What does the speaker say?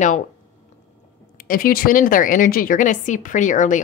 If you tune into their energy, you're going to see pretty early